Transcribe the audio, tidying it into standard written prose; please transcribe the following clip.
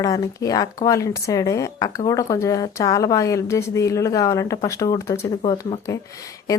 అక్క వాళ్ళ ఇంటి సైడే. అక్క కూడా కొంచెం చాలా బాగా హెల్ప్ చేసేది. ఇల్లులు కావాలంటే ఫస్ట్ గుర్తొచ్చేది గౌతమక్కే.